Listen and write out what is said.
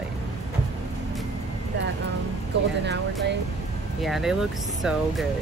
That golden hour light. Yeah, they look so good.